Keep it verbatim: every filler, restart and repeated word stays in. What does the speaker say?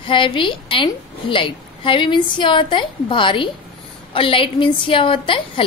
Heavy and light. Heavy means क्या होता है? भारी, और लाइट मीन्स क्या होता है? हल्का।